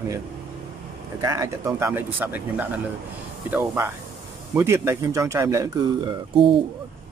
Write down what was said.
គ្នាត្រូវការអាចតាក់ទងតាមលេខទូរស័ព្ទដែលខ្ញុំដាក់នៅលើវីដេអូបាទមួយទៀតដែលខ្ញុំចង់ចែករំលែកគឺគូ។